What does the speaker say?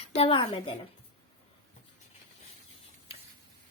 Devam edelim.